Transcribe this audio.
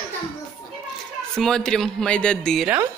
Смотрим Мойдодыра.